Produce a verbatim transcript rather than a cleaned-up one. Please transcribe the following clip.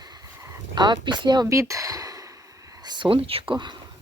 А після обід сонечко.